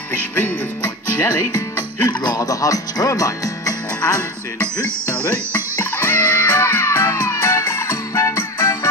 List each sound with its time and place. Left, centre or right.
1.1 s speech: left
2.0 s speech: left
6.0 s music: left